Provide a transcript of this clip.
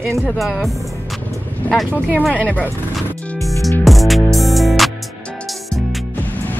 Into the actual camera and it broke.